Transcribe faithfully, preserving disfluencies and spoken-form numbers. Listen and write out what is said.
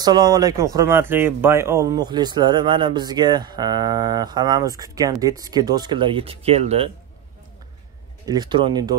Assalomu alaykum, hurmatli Bayol muxlislari. Mana bizga hammamiz kutgan детский doskalar yetib keldi. Электронный.